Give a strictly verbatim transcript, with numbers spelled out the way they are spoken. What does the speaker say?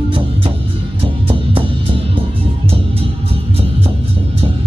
(no speech)